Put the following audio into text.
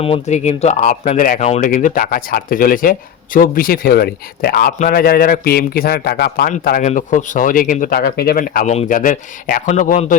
প্রধানমন্ত্রী কিন্তু আপনাদের অ্যাকাউন্টে কিন্তু টাকা ছাড়তে চলেছে 24শে ফেব্রুয়ারি। তাই আপনারা যারা যারা পিএম কিষানের টাকা পান, তারা কিন্তু খুব সহজেই কিন্তু টাকা পেয়ে যাবেন এবং যাদের এখনও পর্যন্ত